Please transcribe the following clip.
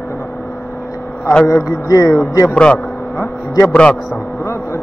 А где брак? А? Где брак сам? Брак.